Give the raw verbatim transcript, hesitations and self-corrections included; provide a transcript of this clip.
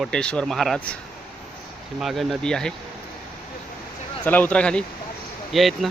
कोटेश्वर महाराज. ही मागं नदी आहे. चला, उतरा खाली, या ना.